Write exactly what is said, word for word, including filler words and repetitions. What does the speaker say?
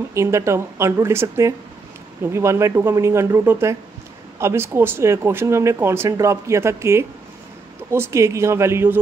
In the term under root लिख सकते हैं, क्योंकि one by two का meaning under root होता है। अब इस क्वेश्चन में हमने कॉन्स्टेंट ड्रॉप किया था के, तो उस के की यहाँ वैल्यू यूज।